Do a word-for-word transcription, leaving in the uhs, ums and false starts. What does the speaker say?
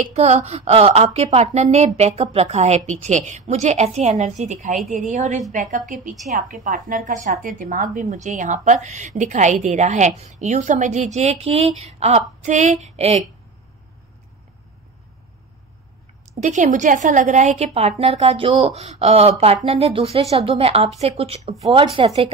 एक आपके पार्टनर ने बैकअप रखा है पीछे, मुझे ऐसी एनर्जी दिखाई दे रही है। और इस बैकअप के पीछे आपके पार्टनर का शातिर दिमाग भी मुझे यहाँ पर दिखाई दे रहा है। यूं समझ लीजिए कि आपसे देखिए, मुझे ऐसा लग रहा है कि पार्टनर का जो पार्टनर ने दूसरे शब्दों में आपसे कुछ वर्ड्स ऐसे।